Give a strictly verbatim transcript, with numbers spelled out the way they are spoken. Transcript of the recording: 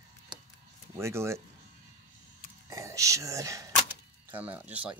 Wiggle it, and it should come out just like